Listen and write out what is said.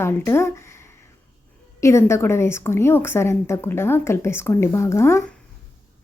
Salt ఇదంతా కూడా వేసుకొని ఒకసారి అంతా కూడా కలిపేసుకోండి బాగా.